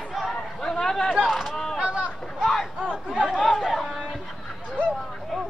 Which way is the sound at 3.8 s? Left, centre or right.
Centre.